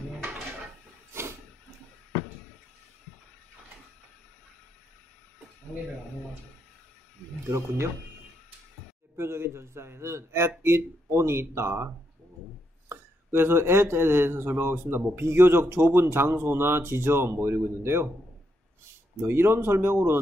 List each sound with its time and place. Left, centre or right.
7.4 s a man's voice: right
9.1 s a man's voice: right
19.2 s speech: right